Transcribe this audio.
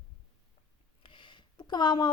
Bu kıvamı.